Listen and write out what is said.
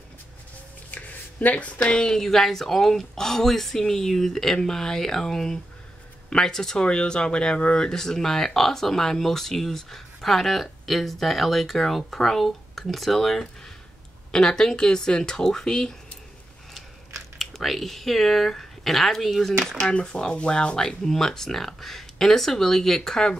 Next thing you guys always see me use in my my tutorials or whatever. This is also my most used product is the LA Girl Pro Concealer. And I think it's in Toffee right here. And I've been using this primer for a while, like months now. And it's a really good